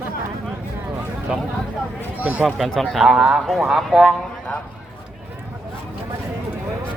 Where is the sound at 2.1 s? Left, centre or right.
Right.